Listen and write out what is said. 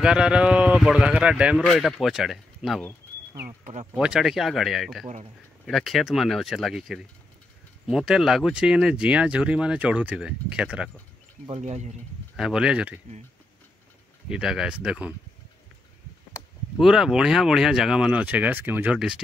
ବଡ଼ଘାଗରା ଡ୍ୟାମ୍ର ଏଇଟା ପଛ୍ ଆଡ଼େ ନା ବୋ? ହଁ, ପୁରା। ପଛ୍ ଆଡ଼େ କି ଆଗାଡ଼ିଆ ଏଇଟା? ଉପର ଆଡ଼େ। ଏଇଟା ଖେତ୍ ମାନେ ଅଛେ ଲାଗିକିରି। ମତେ ଲାଗୁଛେ ଏନେ ଜିଆଁ ଝୁରି ମାନେ ଚଢୁଥିବେ ଖେତରାକ। ବଲିଆ ଝୁରି। ହଁ, ବଲିଆ ଝୁରି। ଏଇଟା ଗାଇସ୍ ଦେଖୁନ୍, ପୁରା ବଢ଼ିଆ ବଢ଼ିଆ ଜାଗା ମାନେ ଅଛେ ଗାଇସ୍, କେଉଁଝର ଡିଷ୍ଟ୍ରିକ୍ଟ।